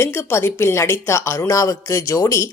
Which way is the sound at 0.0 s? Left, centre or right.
Left.